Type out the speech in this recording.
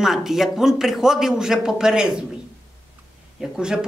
Мати, як він приходив уже поперезлий. Як уже.